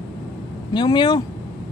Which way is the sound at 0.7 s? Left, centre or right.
Centre.